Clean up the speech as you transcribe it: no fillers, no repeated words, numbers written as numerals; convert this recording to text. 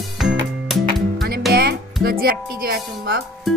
અને બે ગજિયાટી જેવા ચુંબક.